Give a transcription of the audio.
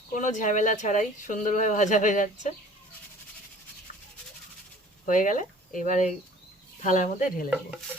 কোনো ঝামেলা ছাড়াই সুন্দরভাবে ভাজা হয়ে যাচ্ছে। হয়ে গেলে এবারে থালার মধ্যে ঢেলে দেবো।